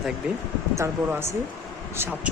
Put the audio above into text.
থাকবে। তারপর আছে 700।